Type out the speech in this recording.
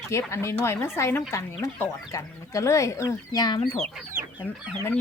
เก็บอันน้อยๆมาใส่นำกันนี่มันตอดกัน ก็เลย เออ อย่ามันเถาะ ให้มัน